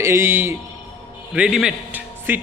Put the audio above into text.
এই readymade seat.